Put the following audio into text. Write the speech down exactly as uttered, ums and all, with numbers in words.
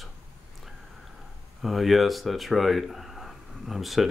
Uh, yes, that's right. I'm sitting.